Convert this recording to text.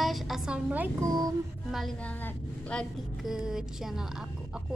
Assalamualaikum. Kembali lagi ke channel aku. Aku